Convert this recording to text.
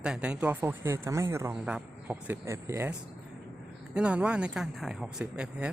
แต่ในตัว 4K จะไม่รองรับ 60 fps แน่นอนว่าในการถ่าย 60 fps.